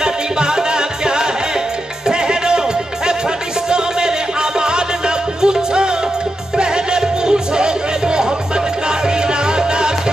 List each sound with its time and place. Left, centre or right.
0.0 s music: right
3.6 s music: right